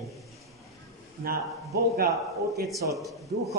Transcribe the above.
На Бога Отецот, Духот.